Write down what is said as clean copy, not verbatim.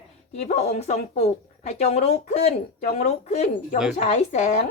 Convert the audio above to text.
ที่พระองค์ทรงปลุกให้จงลุกขึ้น จงลุกขึ้น จงฉายแสง